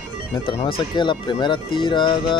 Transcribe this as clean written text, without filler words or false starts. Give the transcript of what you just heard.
Mientras no me saque la primera tirada.